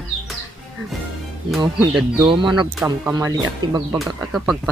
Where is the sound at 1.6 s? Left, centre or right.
Centre.